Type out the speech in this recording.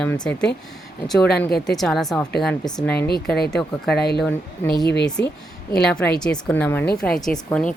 అయితే చూడడానికి అయితే చాలా సాఫ్ట్గా అనిపిస్తున్నాయండి. ఇక్కడైతే ఒక కడాయిలో నెయ్యి వేసి ఇలా ఫ్రై చేసుకున్నామండి. ఫ్రై చేసుకొని.